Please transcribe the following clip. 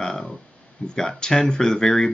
We've got 10 for the variable.